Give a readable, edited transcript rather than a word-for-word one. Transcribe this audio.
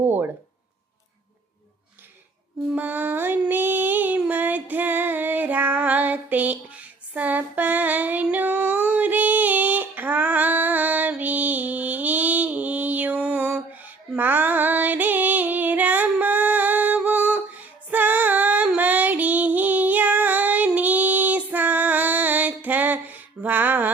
હોળ. મને મધરાતે સપનું રે આવ્યું, મારે રમવું સામળિયાની સાથ.